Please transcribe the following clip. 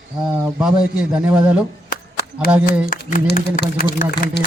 బాబాయ్కి ధన్యవాదాలు. అలాగే ఈ వేదికని పంచుకుంటున్నటువంటి.